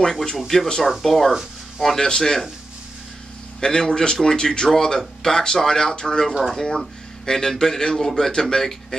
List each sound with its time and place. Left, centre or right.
0.0 s speech: centre
3.6 s speech: centre